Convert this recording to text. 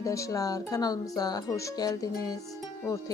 Arkadaşlar, kanalımıza hoş geldiniz. Ortaya